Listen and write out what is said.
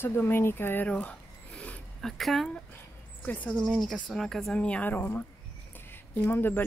Domenica ero a Cannes, questa domenica sono a casa mia a Roma. Il mondo è bello.